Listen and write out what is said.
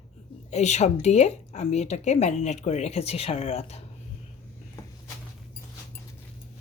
এইসব দিয়ে আমি এটাকে ম্যারিনেট করে রেখেছি সারা রাত।